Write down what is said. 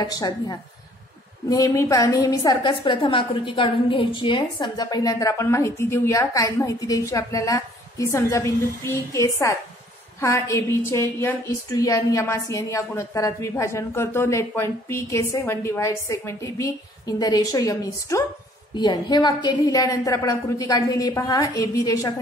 लक्षात घ्या, नेहमीसारखाच प्रथम आकृती काढून घ्यायची आहे. समजा पहिल्यांदा आपण माहिती देऊया. काय माहिती द्यायची आपल्याला की समजा बिंदू पी के 7 हा एबी चे M is to N, यमास N या गुणोत्तरात विभाजन करतो. Let point P K 7 divide segment AB in the ratio M is to N. हे वाक्य लिहिल्यानंतर आपण आकृती काढलेली आहे. पहा, एबी रेषाखंड.